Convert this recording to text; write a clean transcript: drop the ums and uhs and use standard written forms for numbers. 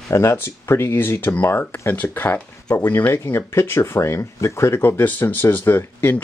And that's pretty easy to mark and to cut. But when you're making a picture frame, the critical distance is the